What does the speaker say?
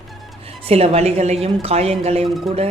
சில வலிகளையும் காயங்களையும் கூட.